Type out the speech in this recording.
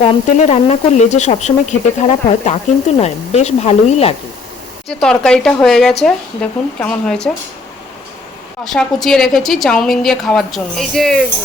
কম তেলে রান্না করলে যে সবসময় খেতে খারাপ হয় তা কিন্তু নয়, বেশ ভালোই লাগে। যে তরকারিটা হয়ে গেছে, দেখুন কেমন হয়েছে। শসা কুচিয়ে রেখেছি চাউমিন দিয়ে খাওয়ার জন্য। এই যে।